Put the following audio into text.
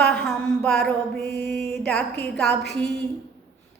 হাম্বা রবি ডাকি গাভী।